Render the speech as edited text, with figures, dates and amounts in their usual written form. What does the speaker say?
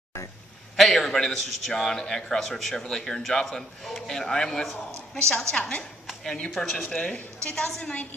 Hey everybody, this is John at Crossroads Chevrolet here in Joplin, and I am with Michelle Chapman. And you purchased a 2009.